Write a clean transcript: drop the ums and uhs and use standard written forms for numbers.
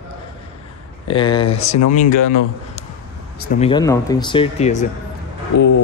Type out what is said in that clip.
Se não me engano não, tenho certeza. O